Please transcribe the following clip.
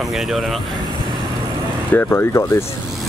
I'm going to do it or not. Yeah, bro, you got this.